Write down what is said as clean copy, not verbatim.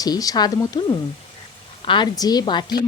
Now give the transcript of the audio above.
স্বাদ মতো নুন। আর যে বাটির